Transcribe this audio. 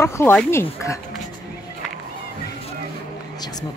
Прохладненько. Сейчас мы.